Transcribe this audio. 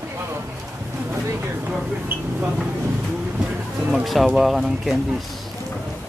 Kung magsawa ka ng candies.